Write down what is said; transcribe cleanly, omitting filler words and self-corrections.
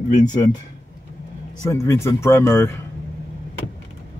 Vincent, St. Vincent Primary.